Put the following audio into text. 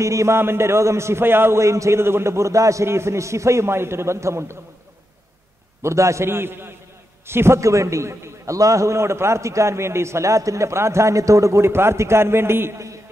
ഇമാമിന്റെ രോഗം ശിഫയാവുകയും ചെയ്തതുകൊണ്ട് ബുർദാ ശരീഫിന് ശിഫയുമായിട്ടൊരു ബന്ധമുണ്ട്. ബുർദാ ശരീഫ് ശിഫക്ക് വേണ്ടി, അള്ളാഹുവിനോട് പ്രാർത്ഥിക്കാൻ വേണ്ടി, സലാത്തിന്റെ പ്രാധാന്യത്തോടു കൂടി പ്രാർത്ഥിക്കാൻ വേണ്ടി.